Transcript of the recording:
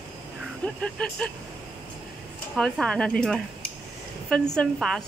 好惨啊你们，分身乏术。